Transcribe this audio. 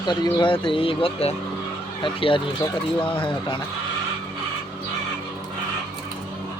છોકરીઓ હોય તો એ ગોતે. હથિયારની છોકરીઓ આવે અટાણે.